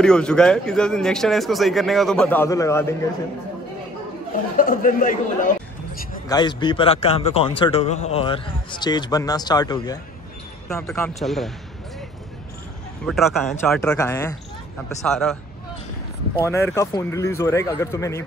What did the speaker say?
हो चुका है। किसी इंजेक्शन है इसको सही करने का तो बता दो, लगा देंगे इसे। गाइस बी पराग का यहाँ पे कॉन्सर्ट होगा और स्टेज बनना स्टार्ट हो गया है। तो यहाँ पे काम चल रहा है। वो ट्रक आए हैं, 4 ट्रक आए हैं यहाँ पे। सारा ऑनर का फ़ोन रिलीज़ हो रहा है, अगर तुम्हें नहीं।